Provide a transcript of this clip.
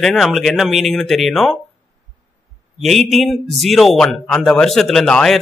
நம்மளுக்கு என்ன மீனிங்னு தெரியணும். 1801 அந்த வருஷத்துல இந்த.